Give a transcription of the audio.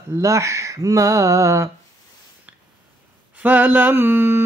لحما. فلما.